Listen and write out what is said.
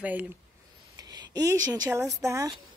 Velho. E, gente, elas dão.